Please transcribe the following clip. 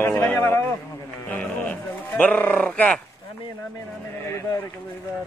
Berkah. Amin, amin, amin. Allah barik, Allah barik.